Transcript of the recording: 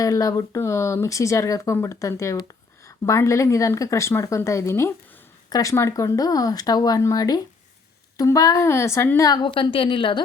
ಎಲ್ಲ ಬಿಟ್ಟು ಮಿಕ್ಸಿ ಜಾರ್ಗೆ ಹತ್ಕೊಂಡ್ಬಿಡುತ್ತೆ ಅಂತ ಹೇಳ್ಬಿಟ್ಟು ಬಾಣಲೆಲ್ಲೇ ನಿಧಾನಕ್ಕೆ ಕ್ರಷ್ ಮಾಡ್ಕೊತಾ ಇದ್ದೀನಿ. ಕ್ರಷ್ ಮಾಡಿಕೊಂಡು ಸ್ಟವ್ ಆನ್ ಮಾಡಿ, ತುಂಬ ಸಣ್ಣ ಆಗ್ಬೇಕಂತ ಏನಿಲ್ಲ ಅದು.